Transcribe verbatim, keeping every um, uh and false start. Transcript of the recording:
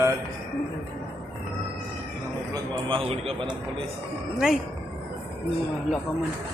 Vlog, mamahuli ka pa ng polis. Ay, wala pa man.